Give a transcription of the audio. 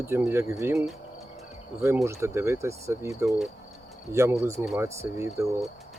Людям, як він, ви можете дивитися це відео, я можу знімати це відео.